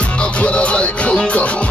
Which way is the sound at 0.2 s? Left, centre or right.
Left.